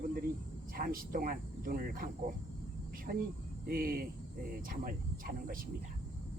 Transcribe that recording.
여러분들이 잠시 동안 눈을 감고 편히 잠을 자는 것입니다.